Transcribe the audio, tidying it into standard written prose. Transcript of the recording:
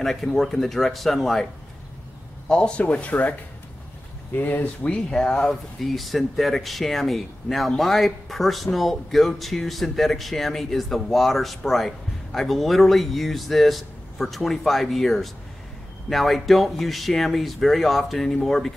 And I can work in the direct sunlight. Also a trick is we have the synthetic chamois. Now my personal go-to synthetic chamois is the Watersprite. I've literally used this for 25 years. Now I don't use chamois very often anymore because